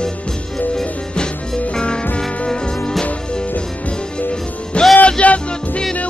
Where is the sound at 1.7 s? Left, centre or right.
Left.